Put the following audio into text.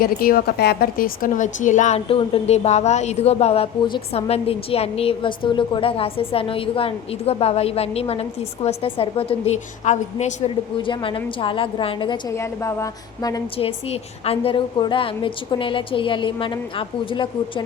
దగ్గరికి ఒక పేపర్ తీసుకుని వచ్చి ఇలా అంటూ ఉంటుంది. బావా ఇదిగో బావా, పూజకు సంబంధించి అన్ని వస్తువులు కూడా రాసేసాను. ఇదిగో ఇదిగో బావా, ఇవన్నీ మనం తీసుకువస్తే సరిపోతుంది. ఆ విఘ్నేశ్వరుడి పూజ మనం చాలా గ్రాండ్గా చేయాలి బావా. మనం చేసి అందరూ కూడా మెచ్చుకునేలా చేయాలి. మనం ఆ పూజలో కూర్చొని.